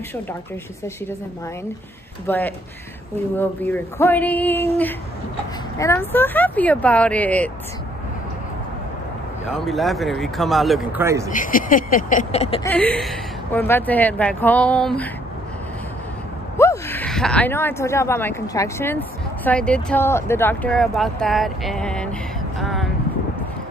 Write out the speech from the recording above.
Actual doctor, she says she doesn't mind, but we will be recording and I'm so happy about it. Y'all don't be laughing if you come out looking crazy. We're about to head back home. Woo! I know I told y'all about my contractions, so I did tell the doctor about that, and